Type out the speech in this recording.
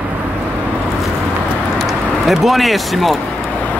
È buonissimo.